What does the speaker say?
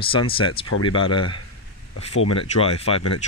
Sunset's probably about a 4-minute drive, 5-minute